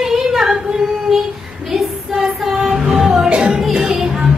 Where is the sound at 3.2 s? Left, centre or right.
Right.